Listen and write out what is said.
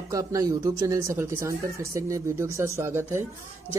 आपका अपना YouTube channel सफल किसान पर फिर से एक नए वीडियो के साथ स्वागत है।